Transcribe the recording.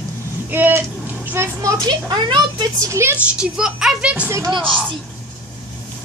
Je vais vous montrer un autre petit glitch qui va avec ce glitch-ci.